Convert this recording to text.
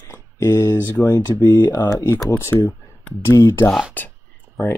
is going to be equal to d dot, right?